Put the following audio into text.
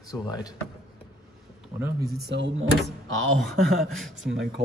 Soweit. Oder? Wie sieht's da oben aus? Au, das ist mein Kopf.